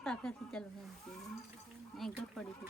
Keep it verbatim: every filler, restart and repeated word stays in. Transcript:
ફેરથી ચાલુ. અહીં ગઠોડી.